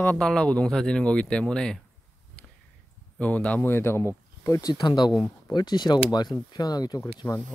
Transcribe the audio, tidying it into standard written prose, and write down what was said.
따려고 농사 지는 거기 때문에 요 나무에다가 뭐 뻘짓한다고, 뻘짓이라고 말씀 표현하기 좀 그렇지만.